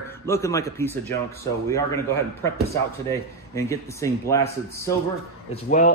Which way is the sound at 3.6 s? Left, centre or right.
Centre.